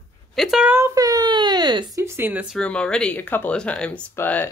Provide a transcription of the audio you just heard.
It's our office! You've seen this room already a couple of times, but